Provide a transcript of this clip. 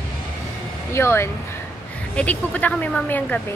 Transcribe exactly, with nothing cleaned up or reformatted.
Yon. I think pupunta kami mamayang gabi.